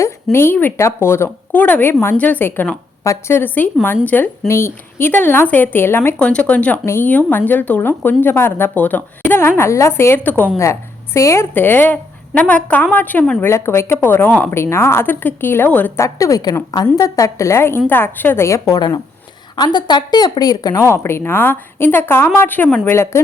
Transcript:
நெய் விட்டால் போதும். கூடவே மஞ்சள் சேர்க்கணும். பச்சரிசி, மஞ்சள், நெய் இதெல்லாம் சேர்த்து எல்லாமே கொஞ்சம் கொஞ்சம் நெய்யும் மஞ்சள் தூளும் கொஞ்சமாக இருந்தால் போதும். இதெல்லாம் நல்லா சேர்த்துக்கோங்க. சேர்த்து நம்ம காமாட்சி அம்மன் விளக்கு வைக்க போகிறோம் அப்படின்னா அதற்கு கீழே ஒரு தட்டு வைக்கணும். அந்த தட்டில் இந்த அக்ஷதையை போடணும். அந்த தட்டு எப்படி இருக்கணும் அப்படின்னா, இந்த காமாட்சி அம்மன் விளக்கு.